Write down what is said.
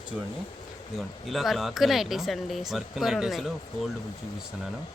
చూడండి, ఇదిగోండి, ఇలా cloth. Work nighties అండి. వర్క్ నైటీస్లో ఫోల్డబుల్ చూపిస్తున్నాను.